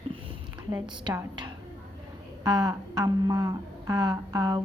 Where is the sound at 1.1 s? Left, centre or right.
Centre.